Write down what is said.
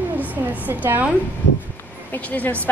I'm just gonna sit down, make sure there's no